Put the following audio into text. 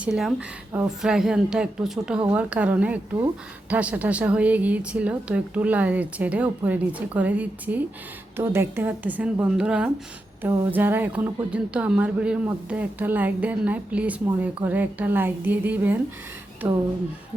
ছিলাম। ফ্রাই প্যানটা একটু ছোটো হওয়ার কারণে একটু ঠাসা ঠাসা হয়ে গিয়েছিল, তো একটু লাড়ে ছেড়ে উপরে নিচে করে দিচ্ছি। তো দেখতে পাচ্ছেন বন্ধুরা, তো যারা এখনও পর্যন্ত আমার ভিডিওর মধ্যে একটা লাইক দেন নাই, প্লিজ মনে করে একটা লাইক দিয়ে দিবেন। তো।